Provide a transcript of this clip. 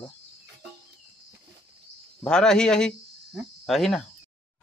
भर आही, आही। आही ना।